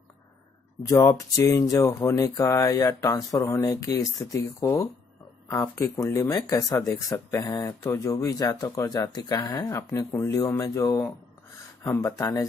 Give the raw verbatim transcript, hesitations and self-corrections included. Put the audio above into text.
Job change होने का या ट्रांसफर होने की स्थिति को आपकी कुंडली में कैसा देख सकते हैं। तो जो भी जातक और जातिका हैं अपनी कुंडलियों में जो हम बताने।